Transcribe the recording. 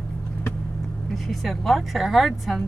And she said, locks are hard sometimes.